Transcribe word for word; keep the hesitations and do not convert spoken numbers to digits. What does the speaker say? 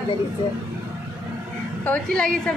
Cauchy लगी सब।